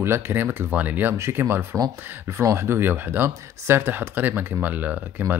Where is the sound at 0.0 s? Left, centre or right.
Right.